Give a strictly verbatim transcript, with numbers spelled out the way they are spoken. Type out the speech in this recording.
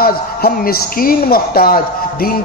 हम मिस्कीन मोहताज, दीन।